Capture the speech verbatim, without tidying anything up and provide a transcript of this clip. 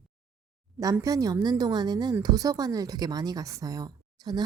남편이 없는 동안에는 도서관을 되게 많이 갔어요. 저는.